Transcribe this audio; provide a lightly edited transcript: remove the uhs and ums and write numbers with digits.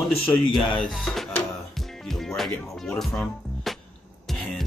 I wanted to show you guys, you know, where I get my water from. And